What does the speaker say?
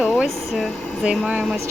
Ось займаємось.